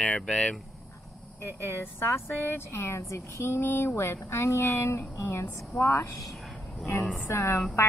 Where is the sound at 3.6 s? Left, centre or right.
Left.